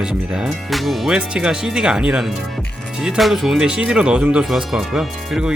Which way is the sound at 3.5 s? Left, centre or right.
Centre.